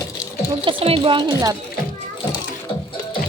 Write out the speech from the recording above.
Huwag ka sa may buhangin, love.